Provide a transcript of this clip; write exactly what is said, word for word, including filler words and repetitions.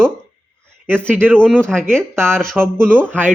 অ্যাসিডের অণু থাকে তার সবগুলো হাই।